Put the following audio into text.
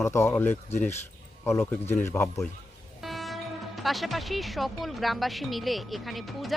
আমরা তো অলৌকিক জিনিস ভাববই। পাশাপাশি সকল গ্রামবাসী মিলে এখানে পূজা।